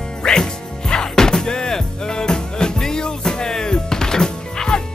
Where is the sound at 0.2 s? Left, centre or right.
Left.